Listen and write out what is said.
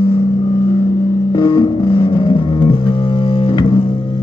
(no speech)